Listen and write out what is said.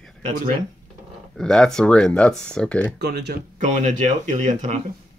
That's Rin. That's Rin. That's okay. Going to jail. Going to jail. Ilya and Tanaka.